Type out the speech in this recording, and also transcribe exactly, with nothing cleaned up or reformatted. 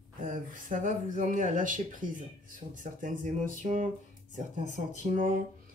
Euh, ça va vous emmener à lâcher prise sur certaines émotions, certains sentiments.